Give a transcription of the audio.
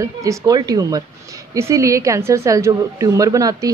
Is called tumour. इसीलिए cancer cell जो tumour बनाती।